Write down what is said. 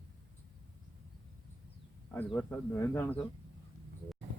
આજ વરસાદનું એંધાણ છો.